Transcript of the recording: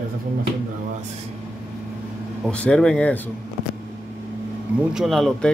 Esa formación de la base. Observen eso. Mucho en la loteca.